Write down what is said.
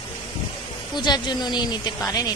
পূজার জন্য নিয়ে নিতে পারেন।